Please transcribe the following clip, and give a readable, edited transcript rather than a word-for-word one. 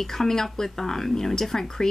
Coming up with different creative.